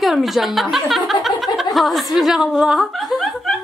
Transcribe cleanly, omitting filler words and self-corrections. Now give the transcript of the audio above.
Görmeyeceksin ya. Hasbinallah.